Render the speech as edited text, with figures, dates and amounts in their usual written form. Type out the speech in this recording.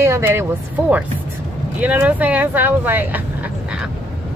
That it was forced. You know what I'm saying? So I was like, nah.